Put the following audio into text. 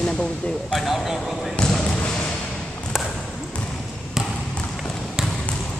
Able to do it. All right, now we're gonna rotate.